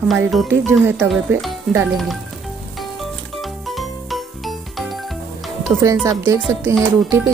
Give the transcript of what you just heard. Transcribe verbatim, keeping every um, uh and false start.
हमारी रोटी जो है तवे पे डालेंगे। तो फ्रेंड्स आप देख सकते हैं रोटी पे।